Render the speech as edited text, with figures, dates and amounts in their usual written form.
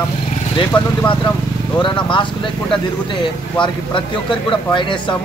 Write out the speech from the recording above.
రేపటి నుండి మాత్రం ఎవరైనా మాస్క్ లేకుండా తిరిగితే వారికి ప్రతి ఒక్కరికి కూడా ఫైన్ వేస్తాము.